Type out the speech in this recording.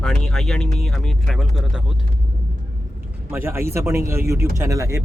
आणि आई आणि मी आम्ही ट्रॅव्हल करत आहोत. माझ्या आईचा पण एक यूट्यूब चॅनल आहे.